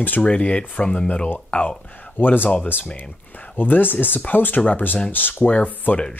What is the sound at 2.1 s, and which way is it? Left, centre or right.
Speech, left.